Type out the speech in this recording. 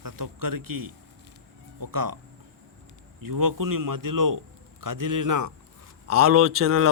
ప్రతి ఒక్కరికి ఒక యువకుని మదిలో కదిలిన ఆలోచనల.